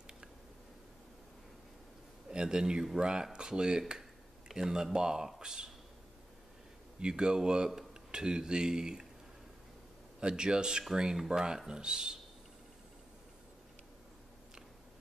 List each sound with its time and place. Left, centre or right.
2.3 s speech: centre
7.0 s speech: right
10.2 s speech: centre